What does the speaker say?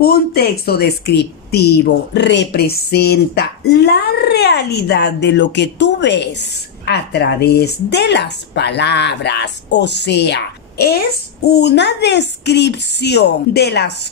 Un texto descriptivo representa la realidad de lo que tú ves a través de las palabras, o sea, es una descripción de las